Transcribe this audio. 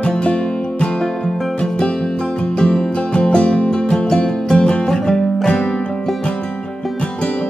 (no speech)